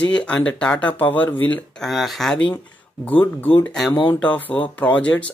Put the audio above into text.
And Tata Power will having good amount of projects.